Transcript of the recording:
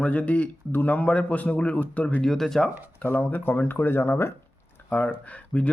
তোমরা যদি 2 নম্বরের প্রশ্নগুলির উত্তর ভিডিওতে চাও, তাহলে আমাকে কমেন্ট করে জানাবে। আর ভিডিও।